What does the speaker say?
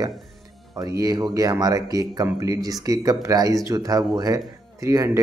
और ये हो गया हमारा केक कंप्लीट, जिस केक का प्राइस जो था वो है 300।